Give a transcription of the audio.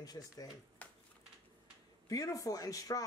Interesting. Beautiful and strong.